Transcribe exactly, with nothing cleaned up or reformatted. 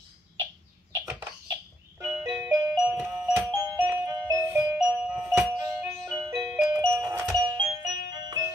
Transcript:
(no speech)